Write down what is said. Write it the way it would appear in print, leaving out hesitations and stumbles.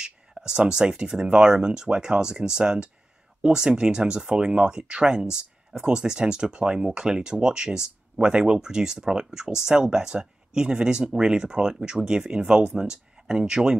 Some safety for the environment where cars are concerned, or simply in terms of following market trends. Of course, this tends to apply more clearly to watches, where they will produce the product which will sell better, even if it isn't really the product which will give involvement and enjoyment.